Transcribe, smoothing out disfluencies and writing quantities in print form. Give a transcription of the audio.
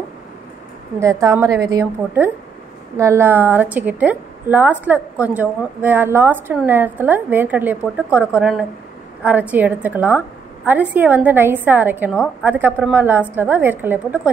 இந்த தாமரை விதையும் போட்டு நல்லா அரைச்சிக்கிட்டு லாஸ்ட்டில் கொஞ்சம் லாஸ்ட்டு நேரத்தில் வேர்க்கடலையை போட்டு கொர கொரன்னு அரைச்சி எடுத்துக்கலாம். அரிசியை வந்து நைஸாக அரைக்கணும். அதுக்கப்புறமா லாஸ்ட்டில் தான் வேர்க்கடலையை போட்டு.